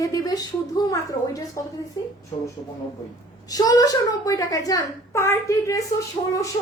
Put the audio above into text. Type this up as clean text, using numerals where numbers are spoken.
দিবে শুধুমাত্র ওই ড্রেস কত দিছি? 1690। 1690 টাকায় যান, পার্টি ড্রেসও 1600।